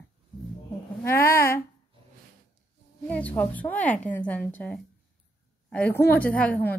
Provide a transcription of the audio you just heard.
হ্যাঁ, সবসময় অ্যাটেনশান চায়। আর ঘুমোচ্ছে, থাকে ঘুমোচ্ছে।